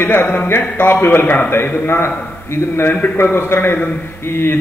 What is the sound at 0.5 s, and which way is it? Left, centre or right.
A man's voice, left.